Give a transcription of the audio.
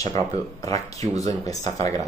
C'è proprio racchiuso in questa fragranza.